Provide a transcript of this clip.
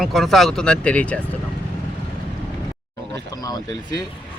కొనసాగుతుందని తెలియజేస్తున్నాం. వస్తున్నామని తెలిసి.